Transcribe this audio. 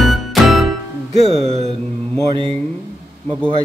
Good morning. Mabuhay.